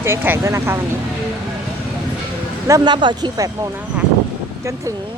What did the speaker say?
เจ๊แขกด้วยนะคะวันนี้ เริ่มรับบัตรคิว8โมงนะคะ จนถึง